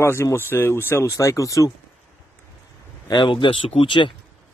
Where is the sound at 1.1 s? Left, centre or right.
Left.